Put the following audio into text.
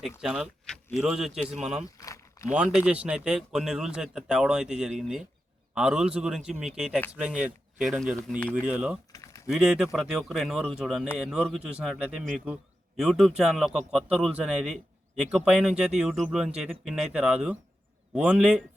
Tech channel. ఈరోజు వచ్చేసి మనం మానిటైజేషన్ అయితే కొన్ని రూల్స్ అయితే తేవడం అయితే జరిగింది. ఆ రూల్స్ గురించి మీకైతే ఎక్స్ప్లెయిన్ చేయడం జరుగుతుంది ఈ వీడియోలో. వీడియో అయితే ప్రతి ఒక్కరు ఎండ్ వరకు చూడండి. ఎండ్ వరకు చూసినట్లయితే మీకు యూట్యూబ్ ఛానల్ ఒక కొత్త రూల్స్ అనేది ఇకపై నుంచి అయితే యూట్యూబ్లో నుంచి అయితే పిన్ అయితే రాదు. ఓన్లీ.